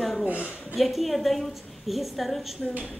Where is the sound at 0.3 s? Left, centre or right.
Right.